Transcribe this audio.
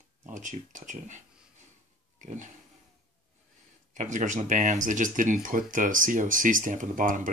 I'll let you touch it. Good. Captain's Crush on the bands. They just didn't put the COC stamp on the bottom, but